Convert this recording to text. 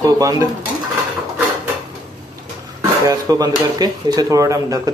Gas को बंद करके इसे थोड़ा टाइम ढक।